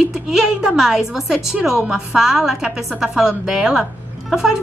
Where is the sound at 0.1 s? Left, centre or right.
Centre.